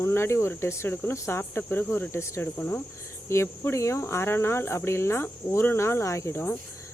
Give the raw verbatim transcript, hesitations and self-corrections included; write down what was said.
முன்னாடி ஒரு டெஸ்ட் எடுக்கணும், சாப்பிட்ட பிறகு ஒரு டெஸ்ட் எடுக்கணும். எப்படியும் அரை நாள் அப்படி இல்லைன்னா ஒரு நாள் ஆகிடும்.